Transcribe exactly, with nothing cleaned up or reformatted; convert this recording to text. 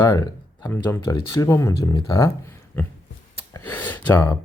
삼 점짜리 칠 번 문제입니다. 음. 자,